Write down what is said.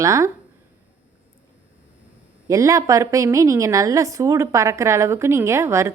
எல்லா பருப்பையுமே நீங்கள் நல்லா சூடு பறக்கிற அளவுக்கு நீங்கள் வறுத்து.